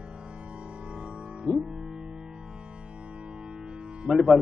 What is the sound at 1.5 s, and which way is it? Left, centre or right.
Music, right.